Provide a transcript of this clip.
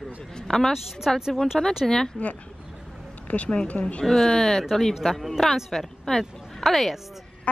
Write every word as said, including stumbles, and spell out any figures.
A masz calcy włączone, czy nie? Nie. Cash my attention. Eee, to lipta. Transfer. Ale, ale jest.